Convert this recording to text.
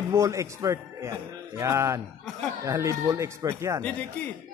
Wall expert. Yan. Yan. Yan, lead wall expert yan. Didiki.